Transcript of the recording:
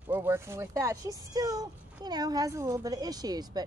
We're working with that. She still, you know, has a little bit of issues, but